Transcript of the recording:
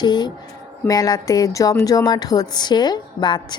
মেলাতে জমজমাট হচ্ছে বাচ্চা।